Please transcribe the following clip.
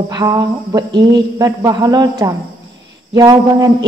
Bha, uba ïeit bad uba halor tam, ïa uba ngan